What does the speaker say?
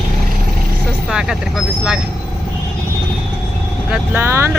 ಸುಸ್ತಾಕತ್ರಿಪ್ಪ ಬಿಸ್ಲಾಗ. ಗದ್ಲ ಅಂದ್ರೆ.